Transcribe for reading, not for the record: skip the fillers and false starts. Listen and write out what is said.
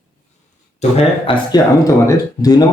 তো ভাইয়া, আজকে আমি তোমাদের 2 নম্বর।